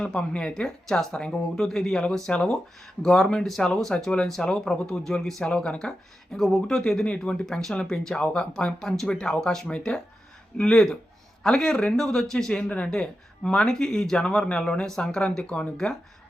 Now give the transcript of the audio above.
పంపిణీ అయితే చేస్తారు. ఇంకా 1వ తేదీ ఎలాగో సెలవు, గవర్నమెంట్ సెలవు, సచివాలయం సెలవు, ప్రభుత్వ ఉద్యోగులకి సెలవు కనుక ఇంకా 1వ తేదీని ఎటువంటి పెన్షన్లు పెంచే పంచిపెట్టే అవకాశం అయితే లేదు. అలాగే రెండవది వచ్చేసి ఏంటంటే మనకి ఈ జనవరి నెలలోనే సంక్రాంతి కానుకగా